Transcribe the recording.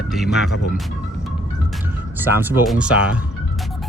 ดีมากครับผม 36 องศา